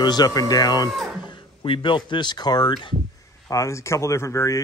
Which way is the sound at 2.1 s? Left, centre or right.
Left.